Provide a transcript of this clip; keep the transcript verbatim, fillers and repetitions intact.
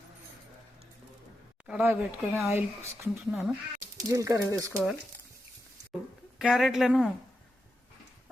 కడాయి పెట్టుకొని ఆయిల్ పోసుకుంటున్నాను. జీలకర్ర వేసుకోవాలి. క్యారెట్లను.